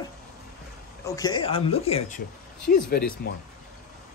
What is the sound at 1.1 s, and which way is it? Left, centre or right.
Speech, centre.